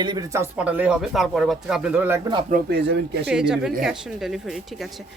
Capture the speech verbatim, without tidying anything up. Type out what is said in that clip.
Delivery charge পাঠালেই হবে, তারপরে বার থেকে আপনি ধরে লাগবেন, আপনারাও পেয়ে যাবেন ক্যাশ। পেয়ে যাবেন cash on delivery, ঠিক আছে।